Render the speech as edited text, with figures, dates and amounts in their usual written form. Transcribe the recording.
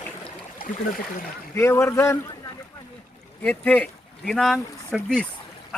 देवर्जन येथे दिनांक 26.